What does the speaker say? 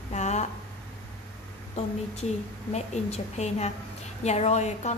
Đó, Tonichi made in Japan ha. Dạ rồi, con.